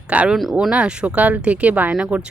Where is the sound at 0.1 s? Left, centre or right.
Right.